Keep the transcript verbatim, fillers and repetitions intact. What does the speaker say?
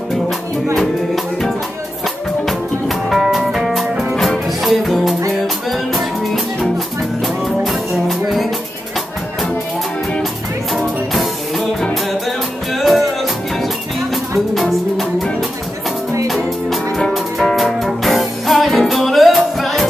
Say the women treat you fine on Broadway. Looking at them just gives me the blues. How you gonna find